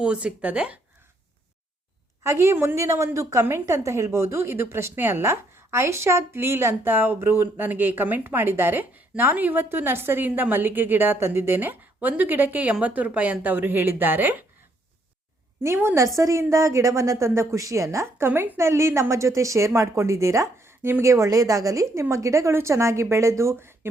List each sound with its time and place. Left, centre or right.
0.0 s speech: right
2.2 s a woman's voice: right
2.7 s a woman's voice: right
3.4 s a woman's voice: right
5.2 s a woman's voice: right
6.8 s a woman's voice: right
7.5 s a woman's voice: right
15.6 s a woman's voice: right
16.0 s a woman's voice: right
18.3 s a woman's voice: right
18.5 s a woman's voice: right
21.0 s a woman's voice: right
22.5 s a woman's voice: right